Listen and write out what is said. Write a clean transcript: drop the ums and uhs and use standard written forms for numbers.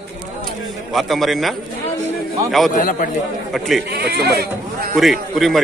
ವಾತ ಮರಿನ ಯಾವತ್ತು? ಪಟ್ಲಿ, ಪಟ್ಲಿ ಮರಿ, ಕುರಿ, ಕುರಿ ಮರಿ.